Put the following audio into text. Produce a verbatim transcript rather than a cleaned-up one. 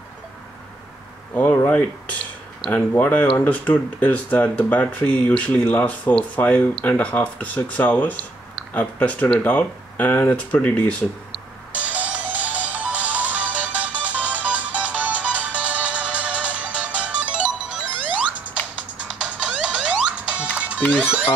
All right, and what I understood is that the battery usually lasts for five and a half to six hours. I've tested it out and it's pretty decent. These are